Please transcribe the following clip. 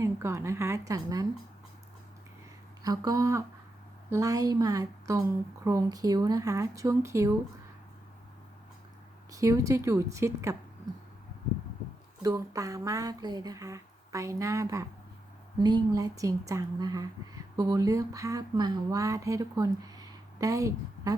หนึ่งก่อนนะคะ จากนั้น เราก็ ไล่มาตรงโครงคิ้วนะคะ ช่วงคิ้ว คิ้วจะอยู่ชิดกับ ดวงตามากเลยนะคะ ใบหน้าแบบ นิ่งและจริงจังนะคะบูบูเลือกภาพมาวาดให้ทุกคน ได้รับ